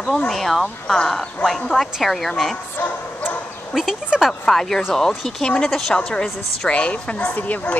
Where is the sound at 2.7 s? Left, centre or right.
Left.